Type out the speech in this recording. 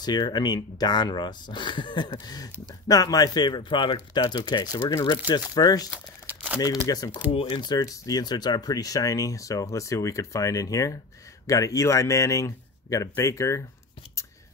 Here. I mean, Donruss. Not my favorite product, but that's okay. So we're going to rip this first. Maybe we got some cool inserts. The inserts are pretty shiny, so let's see what we could find in here. We got an Eli Manning. We got a Baker.